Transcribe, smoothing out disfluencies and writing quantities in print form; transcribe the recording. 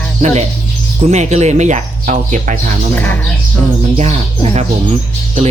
นั่นแหละ คุณแม่ก็เลยไม่อยากเอาเก็บปลายทางเนาะแม่เนาะ ค่ะ เออมันยากนะครับผมก็เลย